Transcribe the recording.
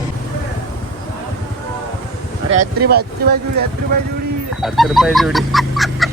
ಅರೆ, 10 ರೂಪಾಯಿ, 10 ರೂಪಾಯಿ ಜೋಡಿ, 10 ರೂಪಾಯಿ ಜೋಡಿ. 10 ರೂಪಾಯಿ ಜೋಡಿ.